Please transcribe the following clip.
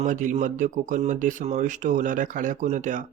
मधील मध्य कोकणमध्ये समाविष्ट होणाऱ्या खाड्या कोणत्या?